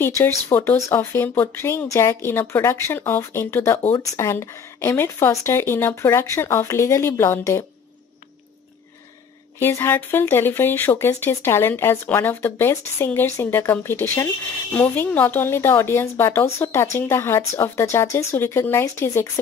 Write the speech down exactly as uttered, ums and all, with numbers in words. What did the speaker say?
Features photos of him portraying Jack in a production of Into the Woods and Emmett Foster in a production of Legally Blonde. His heartfelt delivery showcased his talent as one of the best singers in the competition, moving not only the audience but also touching the hearts of the judges who recognized his exceptional.